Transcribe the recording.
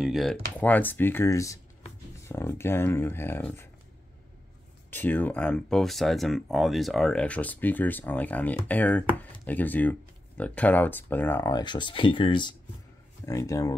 You get quad speakers. So again, you have two on both sides, and all these are actual speakers, unlike on the Air. That gives you the cutouts, but they're not all actual speakers. And again, we'll